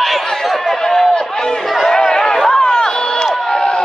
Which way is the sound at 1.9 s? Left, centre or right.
Centre.